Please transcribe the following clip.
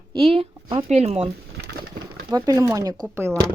І апельмон. В апельмоні купила.